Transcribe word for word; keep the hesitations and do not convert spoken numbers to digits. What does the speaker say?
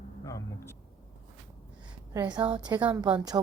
안 먹지. 그래서 제가 한번 저.